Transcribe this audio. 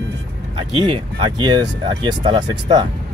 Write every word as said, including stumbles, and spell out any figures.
Aquí, aquí, es, aquí está la Sexta.